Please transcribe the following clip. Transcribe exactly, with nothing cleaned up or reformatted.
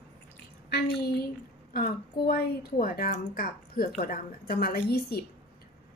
อันนี้ กล้วยถั่วดำกับเผือกถั่วดำจะมาละยี่สิบ